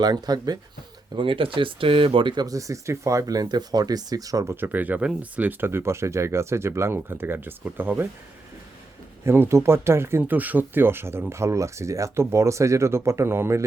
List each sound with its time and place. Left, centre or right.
0.0 s speech: right
1.1 s speech: right
2.6 s speech: right
4.4 s speech: right
9.2 s speech: right